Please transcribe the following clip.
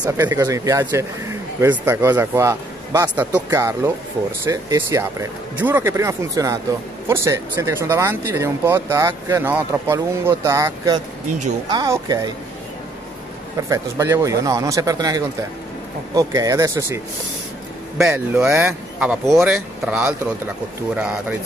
Sapete cosa mi piace? Questa cosa qua. Basta toccarlo, forse, e si apre. Giuro che prima ha funzionato. Forse sente che sono davanti, vediamo un po', tac, no, troppo a lungo, tac, in giù. Ah, ok. Perfetto, sbagliavo io. No, non si è aperto neanche con te. Ok, adesso sì. Bello, eh? A vapore, tra l'altro, oltre alla cottura tradizionale.